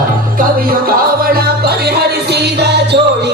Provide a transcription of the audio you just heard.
ಕವಿಯು ಕಾವಳ ಪರಿಹರಿಸಿದ ಜೋಳಿ.